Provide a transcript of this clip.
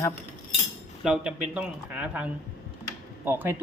ครับ เราจำเป็นต้องหาทางออกให้